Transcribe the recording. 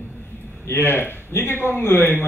Yeah. Những cái con người mà